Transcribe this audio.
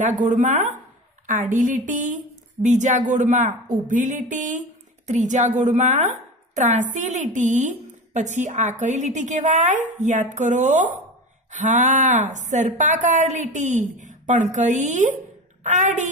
ગોળમાં આડી લીટી, બીજા ગોળમાં ઊભી લીટી, ત્રીજા ગોળમાં ત્રાંસી લીટી. પછી આ કઈ લીટી કહેવાય? યાદ કરો. હા, સર્પાકાર લીટી. પણ કઈ? આડી.